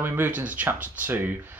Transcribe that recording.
We moved into chapter 2.